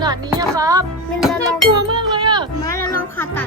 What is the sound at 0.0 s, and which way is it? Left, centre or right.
Speech, centre.